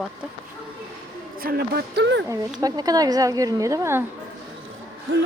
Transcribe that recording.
Battı. Sana battı mı? Evet, bak ne kadar güzel görünüyor, değil mi?